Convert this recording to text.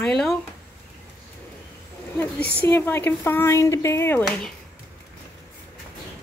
Milo. Let me see if I can find Bailey.